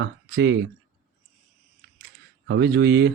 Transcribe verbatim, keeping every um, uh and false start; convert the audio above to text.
છે. હવે જોઈએ.